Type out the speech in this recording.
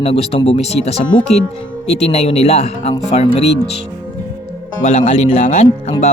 Na gustong bumisita sa bukid, itinayo nila ang Farm Ridge. Walang alinlangan, ang